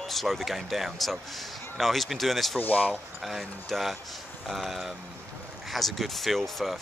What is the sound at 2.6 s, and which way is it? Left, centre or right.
Speech, left.